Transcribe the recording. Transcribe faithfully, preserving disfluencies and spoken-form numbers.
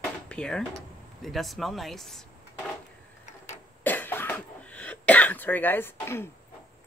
Pear. It does smell nice. Sorry, guys.